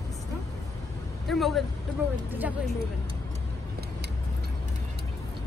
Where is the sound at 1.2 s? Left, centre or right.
Centre.